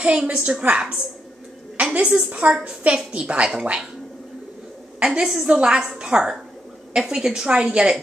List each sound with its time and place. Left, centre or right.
0.0 s a woman's voice: right
2.9 s a woman's voice: right
5.0 s a woman's voice: centre
7.4 s a woman's voice: right